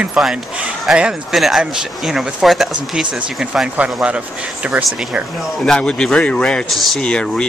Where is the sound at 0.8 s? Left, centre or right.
Centre.